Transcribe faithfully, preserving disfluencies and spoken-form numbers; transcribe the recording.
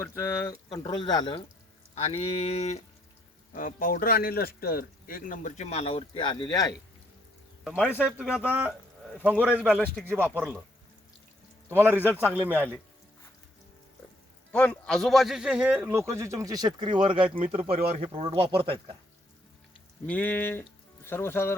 वरचं कंट्रोल झालं आणि पावडर आणि लस्टर एक नंबरचे मालावरती आलेले आहे. माळी साहेब, तुम्ही आता फंगोराईज बॅलन्स्टिक जे वापरलं, तुम्हाला रिझल्ट चांगले मिळाले, पण आजूबाजूचे हे लोक जे तुमचे शेतकरी वर्ग आहेत, मित्र परिवार, हे प्रोडक्ट वापरतायत का? मी सर्वसाधारण.